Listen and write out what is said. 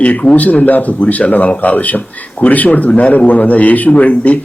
ഈ ക്രൂശിനില്ലാത്ത കുരിശല്ല നമുക്ക് ആവശ്യം. കുരിശുമെടുത്ത് പിന്നാലെ പോകുന്ന പറഞ്ഞാൽ യേശുവിന് വേണ്ടി.